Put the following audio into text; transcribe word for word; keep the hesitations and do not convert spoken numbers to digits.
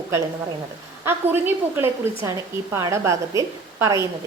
പൂക്കൾ എന്ന് പറയുന്നത്. ആ കുറിഞ്ഞി പൂക്കളെ കുറിച്ചാണ് ഈ പാഠഭാഗത്തിൽ പറയുന്നത്.